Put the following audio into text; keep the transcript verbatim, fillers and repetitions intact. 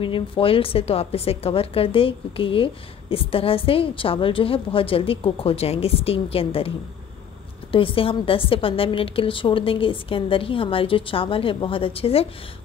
Foil से, तो आप इसे कवर कर दें, क्योंकि ये इस तरह से चावल जो है बहुत जल्दी कुक हो जाएंगे स्टीम के अंदर ही। तो इसे हम दस से पंद्रह मिनट के लिए छोड़ देंगे। इसके अंदर ही हमारे जो चावल है बहुत अच्छे से।